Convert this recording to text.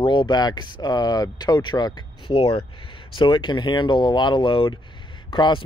Rollback tow truck floor, so it can handle a lot of load. Cross.